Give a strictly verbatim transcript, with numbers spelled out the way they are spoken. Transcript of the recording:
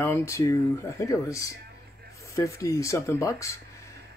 To, I think it was fifty something bucks.